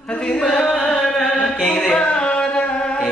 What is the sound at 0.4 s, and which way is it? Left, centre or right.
Chant, centre.